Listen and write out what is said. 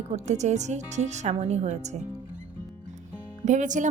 করতে চেয়েছি ঠিক সেমনই হয়েছে। ভেবেছিলাম।